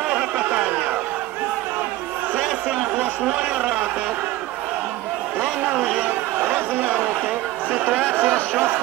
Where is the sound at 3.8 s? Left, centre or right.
Right.